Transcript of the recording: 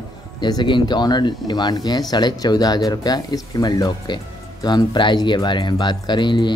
जैसे कि इनके ऑनर डिमांड के हैं 14,500 रुपया इस फीमेल डॉग के। तो हम प्राइस के बारे में बात कर ही लिए।